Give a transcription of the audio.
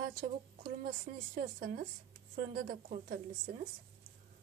Daha çabuk kurumasını istiyorsanız fırında da kurutabilirsiniz.